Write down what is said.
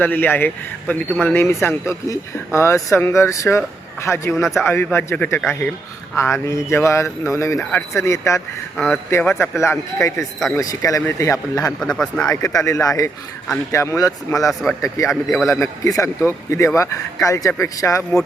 झालेली आहे. पण मी तुम्हाला नेहमी सांगतो की संघर्ष हा जीवनाचा अविभाज्य घटक आहे आणि जेव्हा नवनवीन अडचणी येतात तेव्हाच आपल्याला आणखी काहीतरी चांगलं शिकायला मिळतं, हे आपण लहानपणापासून ऐकत आलेलं आहे. आणि त्यामुळंच मला असं वाटतं की आम्ही देवाला नक्की सांगतो की देवा, कालच्यापेक्षा.